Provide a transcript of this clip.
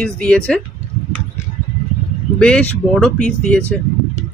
Piece দিয়েছে, বেশ বড় পিস দিয়েছে।